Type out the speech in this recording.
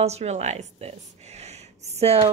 Realize this. So.